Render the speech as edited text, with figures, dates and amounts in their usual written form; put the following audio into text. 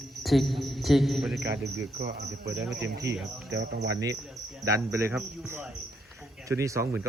เช็คเช็ค บรรยากาศดึกๆก็อาจจะเปิดได้ไม่เต็มที่ครับ แต่ว่ากลางวันนี้ดันไปเลยครับ ชุดนี้20,000